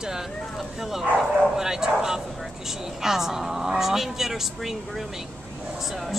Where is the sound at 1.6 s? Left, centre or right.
Centre.